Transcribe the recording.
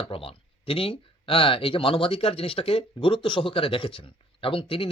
প্রমাণ। তিনি এই যে মানবাধিকার জিনিসটাকে গুরুত্ব সহকারে দেখেছেন এবং তিনি।